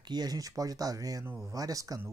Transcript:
Aqui a gente pode estar vendo várias canoas.